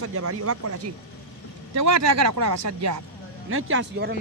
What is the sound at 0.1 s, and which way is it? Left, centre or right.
Speech, right.